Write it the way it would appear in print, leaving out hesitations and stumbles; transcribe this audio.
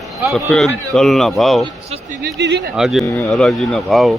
સફેદ તલના ભાવ આજે હરાજીના ભાવ.